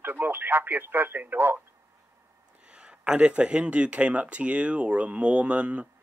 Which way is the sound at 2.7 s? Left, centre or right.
Centre.